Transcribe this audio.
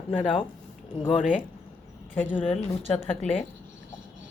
আপনারাও ঘরে খেজুরের লুচা থাকলে।